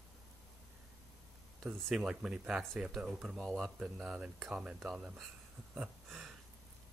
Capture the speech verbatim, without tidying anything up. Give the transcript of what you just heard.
Doesn't seem like many packs, so you have to open them all up and uh, then comment on them.